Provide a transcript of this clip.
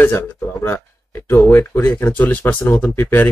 যাবে। তো আমরা একটু ওয়েট করি। এখানে 40% মতন প্রিপেয়ারিং।